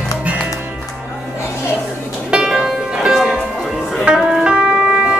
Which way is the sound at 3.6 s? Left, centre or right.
Centre.